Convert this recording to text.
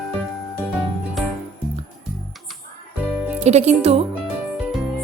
এটা কিন্তু।